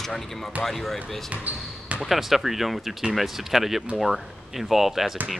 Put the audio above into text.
Trying to get my body right, basically. What kind of stuff are you doing with your teammates to kind of get more involved as a team?